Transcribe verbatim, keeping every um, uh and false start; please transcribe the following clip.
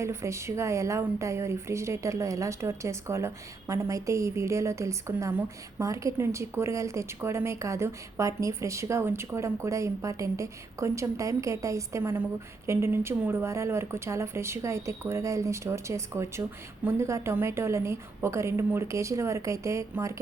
ఫ్రెష్గా ఎలా ఉంటాయో, రిఫ్రిజిరేటర్లో ఎలా స్టోర్ చేసుకోవాలో మనమైతే ఈ వీడియోలో తెలుసుకుందాము. మార్కెట్ నుంచి కూరగాయలు తెచ్చుకోవడమే కాదు, వాటిని ఫ్రెష్గా ఉంచుకోవడం కూడా ఇంపార్టెంటే. కొంచెం టైం కేటాయిస్తే మనము రెండు నుంచి మూడు వారాల వరకు చాలా ఫ్రెష్గా అయితే కూరగాయలని స్టోర్ చేసుకోవచ్చు. ముందుగా టొమాటోలని ఒక రెండు మూడు కేజీల వరకు అయితే మార్కెట్.